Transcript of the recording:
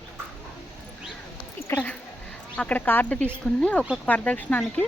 ఇక్కడ అక్కడ కార్డు తీసుకుని ఒక్కొక్క ప్రదక్షిణానికి.